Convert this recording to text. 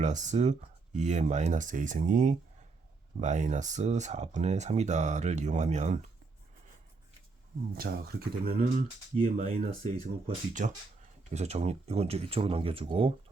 플러스 2의 마이너스 a승이 마이너스 4분의 3이다를 이용하면 자, 그렇게 되면은 2의 마이너스 a승을 구할 수 있죠. 그래서 정리, 이건 이제 이쪽으로 넘겨주고.